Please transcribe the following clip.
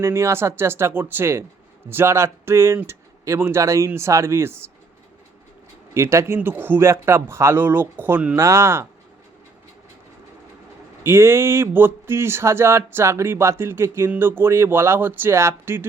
নিয়ে আসার চেষ্টা করছে, যারা ট্রেন্ড এবং যারা ইন সার্ভিস। এটা কিন্তু খুব একটা ভালো লক্ষণ না। এই 32,000 চাকরি বাতিলকে কেন্দ্র করে বলা হচ্ছে অ্যাপটিটিউড।